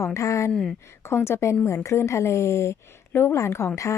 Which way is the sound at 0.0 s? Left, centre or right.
Left.